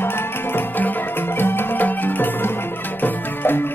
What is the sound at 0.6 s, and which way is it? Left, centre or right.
Music, left.